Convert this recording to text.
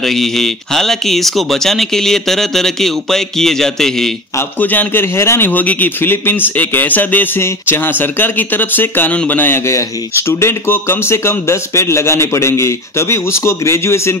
रही है। हालांकि इसको बचाने के लिए तरह तरह के उपाय किए जाते हैं। आपको जानकर हैरानी होगी कि फिलीपींस एक ऐसा देश है जहां सरकार की तरफ से कानून बनाया गया है, स्टूडेंट को कम से कम 10 पेड़ लगाने पड़ेंगे तभी उसको ग्रेजुएशन।